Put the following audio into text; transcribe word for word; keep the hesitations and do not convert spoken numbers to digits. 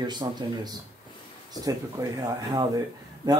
Or something is, is typically how, how they, now.